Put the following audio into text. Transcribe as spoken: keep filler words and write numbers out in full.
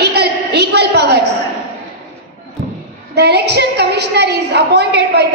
Equal, equal powers. The election commissioner is appointed by the